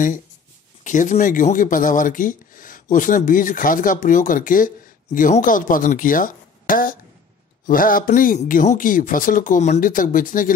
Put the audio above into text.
खेत में गेहूं की पैदावार की। उसने बीज खाद का प्रयोग करके गेहूं का उत्पादन किया है। वह अपनी गेहूं की फसल को मंडी तक बेचने के।